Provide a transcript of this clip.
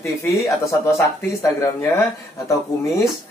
TV atau Satwa Sakti Instagramnya atau Kumis.